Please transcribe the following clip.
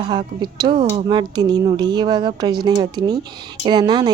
ಹಾಕಿಬಿಟ್ಟು ಮಾಡ್ತೀನಿ ನೋಡಿ. ಇವಾಗ ಪ್ರಯೋಜನ ಹೇಳ್ತೀನಿ ಇದನ್ನು.